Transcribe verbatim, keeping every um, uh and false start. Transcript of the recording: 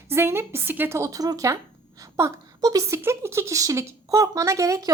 Zeynep bisiklete otururken, "Bak bu bisiklet iki kişilik, korkmana gerek yok.